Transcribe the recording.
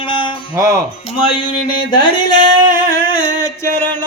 हो. मयुरीने धरिले चरण.